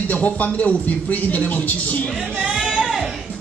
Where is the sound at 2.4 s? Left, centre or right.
Centre.